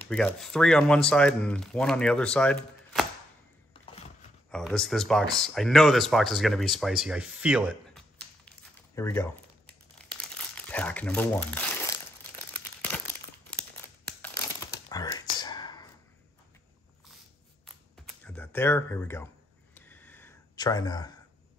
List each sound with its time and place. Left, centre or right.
0.1 s speech: centre
4.5 s a sound: centre
12.5 s crumpling: centre
14.2 s crumpling: centre
18.0 s computer keyboard: centre
19.7 s a sound: centre